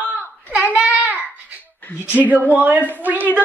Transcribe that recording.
奶奶，你这个忘恩负义的！